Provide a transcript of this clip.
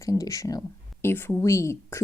Conditional. If we